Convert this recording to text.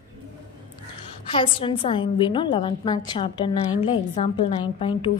Hi students, I am Vino. 11th Math chapter 9ல example 9.2.